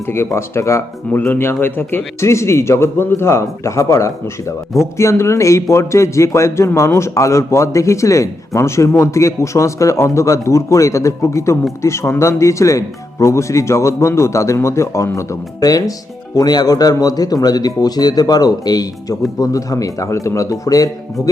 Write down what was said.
থেকে 5 টাকা মূল্য নেওয়া হয়ে থাকে। শ্রী শ্রী জগৎবন্ধু ধাম, ডাহাপাড়া, মুর্শিদাবাদ। ভক্তি আন্দোলনের এই পর্যায়ে যে কয়েকজন মানুষ আলোর পথ দেখিয়েছিলেন, মানুষের মন থেকে কুসংস্কারের অন্ধকার দূর করে তাদের প্রকৃত মুক্তির সন্ধান দিয়েছিলেন, প্রভু শ্রী জগৎবন্ধু তাদের মধ্যে অন্যতম। ফ্রেন্ডস, 10:45টার মধ্যে তোমরা যদি পৌঁছে যেতে পারো এই জগৎবন্ধু ধামে, তাহলে তোমরা দুপুরের ভোগের